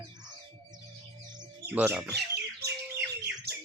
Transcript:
બરાબર.